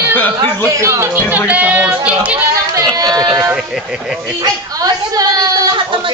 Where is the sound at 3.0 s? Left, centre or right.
Right.